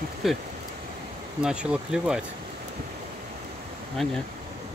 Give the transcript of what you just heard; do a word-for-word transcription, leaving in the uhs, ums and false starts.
Ух ты, начала клевать. А не.